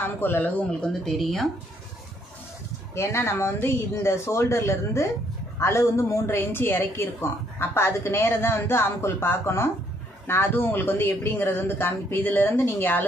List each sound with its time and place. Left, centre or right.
0.0 s speech: left; by 1.5 s centre
2.9 s a woman's voice: left